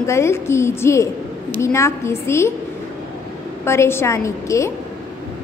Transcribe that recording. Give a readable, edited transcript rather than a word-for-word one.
कीजिए बिना किसी परेशानी के।